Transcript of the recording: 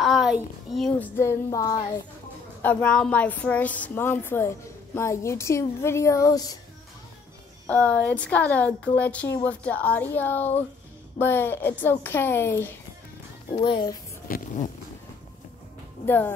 I used in my around my first month of my YouTube videos. It's kind of glitchy with the audio, but it's okay with the.